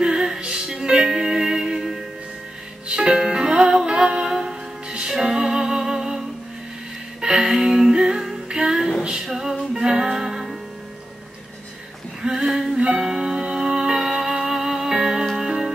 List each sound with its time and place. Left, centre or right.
0.0 s music: centre
2.9 s music: right
9.2 s music: centre
12.2 s a sound: centre
12.7 s music: right